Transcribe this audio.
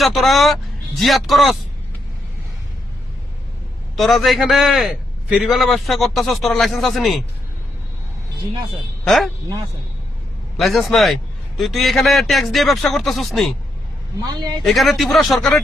তোরা জিয়াত করস, তোরা যে এখানে ফেরিওয়ালা ব্যবসা করতাছস, তোরা লাইসেন্স আছে নি? জি না স্যার। হ্যাঁ? না স্যার। লাইসেন্স নাই। তুই এখানে ট্যাক্স দিয়ে ব্যবসা করতাছস নি? এখানে ত্রিপুরা সরকারের।